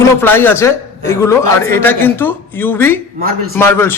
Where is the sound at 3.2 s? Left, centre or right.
Right.